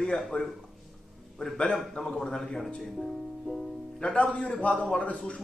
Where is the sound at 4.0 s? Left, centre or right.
Left.